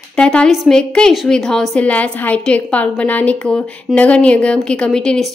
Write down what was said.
43 में कई सुविधाओं से lace hi tech park बनाने को नगर निगम की कमेटी ने।